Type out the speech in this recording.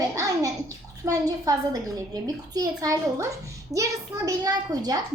Evet, aynen, iki kutu bence fazla da gelebilir. Bir kutu yeterli olur. Yarısını Belinay koyacak.